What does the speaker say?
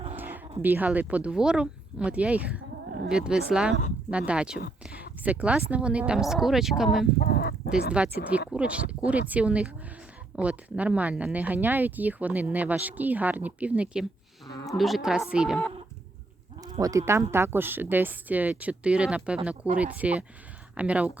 Бігали по двору. От я їх відвезла на дачу. Все класно, вони там з курочками, десь 22 куриці у них. От, нормально, не ганяють їх, вони не важкі, гарні півники, дуже красиві. От, і там також десь 4, напевно, куриці.